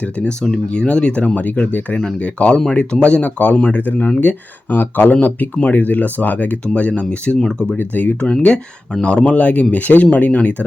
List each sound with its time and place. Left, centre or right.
0.0 s speech: left
7.8 s speech: left
8.2 s speech: left